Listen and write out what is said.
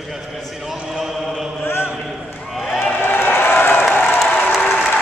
Guys, we've seen all the yellow and no green.